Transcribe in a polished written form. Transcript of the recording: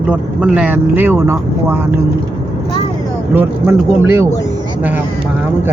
รถมันแล่นเร็วเนาะ เพราะว่าหนึ่ง รถมันความเร็วนะครับ หมามันก็